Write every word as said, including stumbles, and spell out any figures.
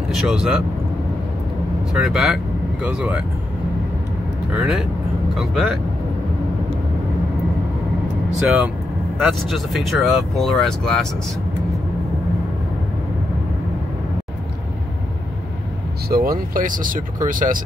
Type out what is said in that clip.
It shows up. Turn it back, it goes away. Turn it, comes back. So that's just a feature of polarized glasses. So one place the Supercruise has